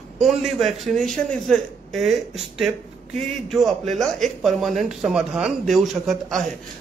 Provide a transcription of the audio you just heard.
Only vaccination is a step की जो आपल्याला एक परमानंट समाधान देऊ शकत आहे.